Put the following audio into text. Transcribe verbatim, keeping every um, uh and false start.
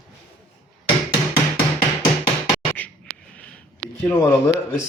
İki numaralı ve